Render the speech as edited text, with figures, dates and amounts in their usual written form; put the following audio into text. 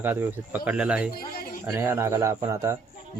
व्यवस्थित पकडलेला आहे आणि या नागाला आपण आता.